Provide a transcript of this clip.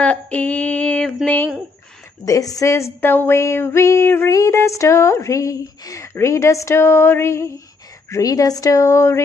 Evening. This is the way we read a story, read a story, read a story.